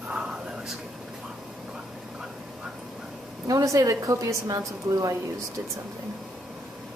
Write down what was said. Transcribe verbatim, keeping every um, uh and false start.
Ah, that looks good. Come on, come on, come on, come on, come on. I want to say the copious amounts of glue I used did something.